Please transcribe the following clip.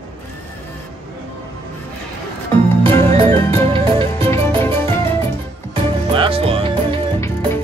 Last one.